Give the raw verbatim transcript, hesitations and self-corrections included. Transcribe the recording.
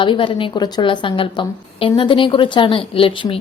ഭാവി വരനെക്കുറിച്ചുള്ള സങ്കല്പം എന്നതിനെക്കുറിച്ചാണ് ലക്ഷ്മി.